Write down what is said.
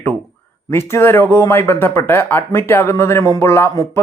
നിശ്ചിത രോഗവുമായി ബന്ധപ്പെട്ട് അഡ്മിറ്റ് ആകുന്നതിന് മുമ്പുള്ള 30.